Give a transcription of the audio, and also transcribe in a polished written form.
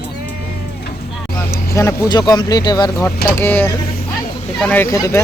এখানে পুজো কমপ্লিট, এবার ঘরটাকে এখানে রেখে দেবে।